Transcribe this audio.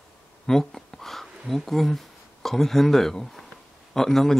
もくん、髪変だよ。あ、なんか。